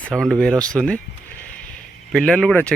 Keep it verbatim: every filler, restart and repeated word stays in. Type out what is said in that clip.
Sound వేరే వస్తుంది. పిల్లర్లు కూడా చెక్.